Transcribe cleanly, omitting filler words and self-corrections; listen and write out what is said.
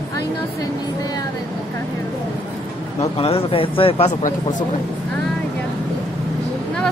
Ay, no sé, ni idea del cajero. ¿No conoces? Ok, estoy de paso por aquí por Sucre. Ah, ya. No.